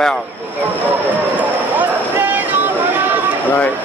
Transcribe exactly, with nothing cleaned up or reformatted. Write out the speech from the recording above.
Out. Right.